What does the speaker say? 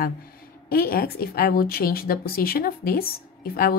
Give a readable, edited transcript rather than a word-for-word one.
Ax, if I will change the position of this, if I will